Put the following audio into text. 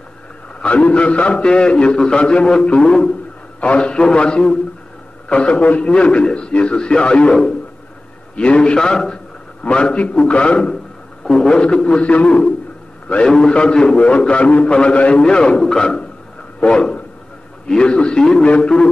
Ան ինձ ըսաւ, թէ ես լսած եմ, որ դու Աստուծոյ մասին դասախօսութիւններ կ'ընես։ Ես ըսի՝ այո։ Եւ շատ մարդիկ կու գան քու խօսքդ լսելու։ Նաեւ լսած եմ, որ կարմիր բանակայիններ ալ կու գան հոն։ Ես ըսի՝ մեր դուռը։